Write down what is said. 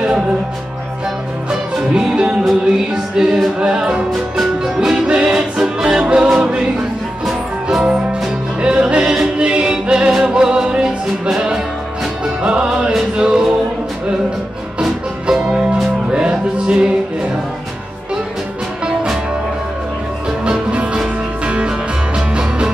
Ever, to even the least devout. We made some memories. Hell, and ain't that what it's about? The party's over. We're at the takeout.